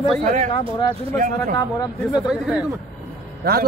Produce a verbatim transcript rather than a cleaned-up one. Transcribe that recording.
सारा काम हो रहा है, दिन में सारा काम हो रहा है, दिन में तो दिख रही तुम्हें। रात।